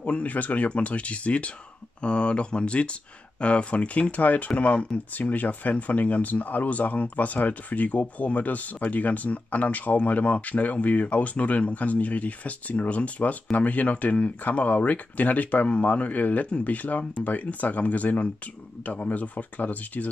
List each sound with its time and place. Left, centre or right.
0.0 s speech: left
4.2 s speech: left